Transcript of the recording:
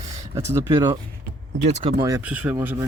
A co dopiero dziecko moje przyszłe może będzie.